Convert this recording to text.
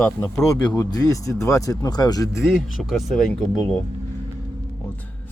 На пробігу 220, ну хай вже 2, щоб красивенько було. От.